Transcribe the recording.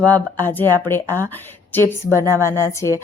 આજે આપણે આ ચિપ્સ બનાવવાના છે.